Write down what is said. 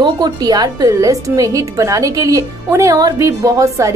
को TRP list में hit बनाने के लिए उन्हें और भी बहुत सारी।